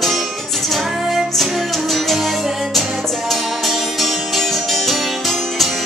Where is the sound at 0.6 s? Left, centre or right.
Centre.